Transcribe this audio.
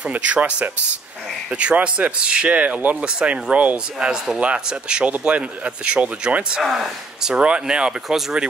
From the triceps. The triceps share a lot of the same roles as the lats at the shoulder blade and at the shoulder joints. So right now, because we're already